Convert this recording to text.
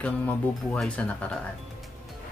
Kang mabubuhay sa nakaraan.